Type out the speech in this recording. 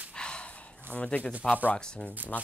I'm addicted to Pop Rocks and I'm not